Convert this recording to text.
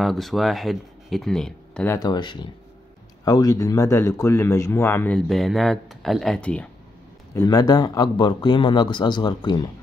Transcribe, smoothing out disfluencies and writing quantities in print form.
ناقص 1 2 23. أوجد المدى لكل مجموعة من البيانات الآتية. المدى أكبر قيمة ناقص أصغر قيمة.